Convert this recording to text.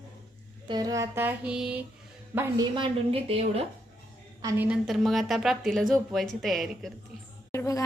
तर आता ही भांडी मांडून घेते एवढं आणि नंतर मग आता प्राप्तीला झोपवायची तयारी करते. तर बघा.